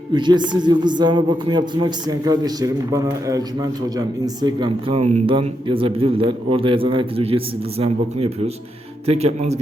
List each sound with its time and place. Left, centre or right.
0.1 s a man's voice: centre